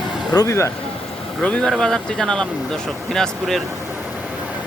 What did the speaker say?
রবিবার বাজারটি জানালাম দর্শক, দিনাজপুরের।